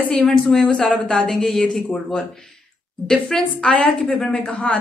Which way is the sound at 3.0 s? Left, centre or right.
Centre.